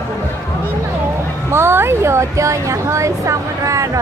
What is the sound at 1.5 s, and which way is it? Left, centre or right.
Speech, right.